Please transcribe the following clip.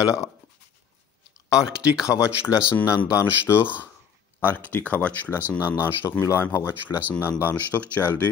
Arktik hava kütləsindən danışdıq. Arktik hava kütləsindən danışdıq, mülayim hava kütləsindən danışdıq. Gəldik.